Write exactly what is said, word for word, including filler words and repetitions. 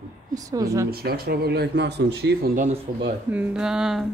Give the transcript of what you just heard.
Wenn du Все уже. Mit Schlagschrauber gleich machst und schief und dann ist vorbei. Да.